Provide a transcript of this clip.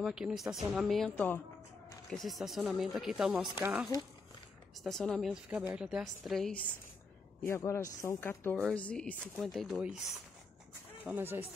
Estamos aqui no estacionamento, ó. Porque esse estacionamento aqui tá o nosso carro. O estacionamento fica aberto até as 3. E agora são 14h52. Então nós já